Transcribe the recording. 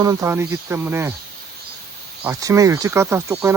다니기 때문에 아침에 일찍 갔다 쫓겨나.